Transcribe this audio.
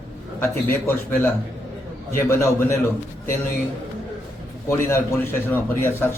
આજથી 2 વર્ષ પહેલાં જે બનાવ બનેલો તેની કોડીનાર પોલીસ સ્ટેશનમાં ફરિયાદ 700.